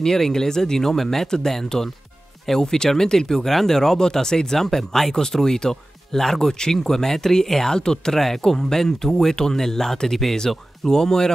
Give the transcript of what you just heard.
Inglese di nome Matt Denton. È ufficialmente il più grande robot a 6 zampe mai costruito, largo 5 metri e alto 3, con ben 2 tonnellate di peso. L'uomo era